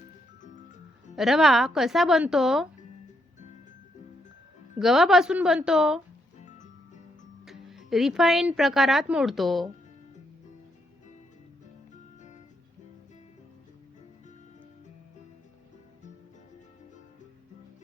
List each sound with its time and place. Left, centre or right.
1.1 s speech: centre
4.8 s speech: centre
7.4 s speech: centre